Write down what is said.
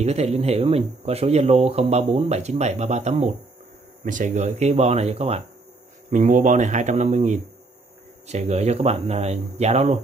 Có thể liên hệ với mình qua số Zalo 034 797 3381. Mình sẽ gửi cái bo này cho các bạn. Mình mua bo này 250.000, sẽ gửi cho các bạn giá đó luôn.